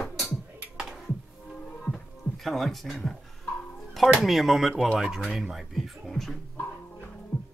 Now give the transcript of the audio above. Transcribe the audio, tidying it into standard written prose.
Kind of like saying that. Pardon me a moment while I drain my beef, won't you?